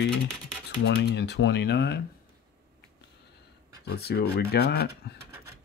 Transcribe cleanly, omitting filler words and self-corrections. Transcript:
20, and 29. Let's see what we got.